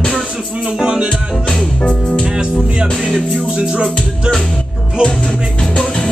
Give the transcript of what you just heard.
Person from the one that I knew. As for me, I've been abused and drugged to the dirt. Proposed to make it work.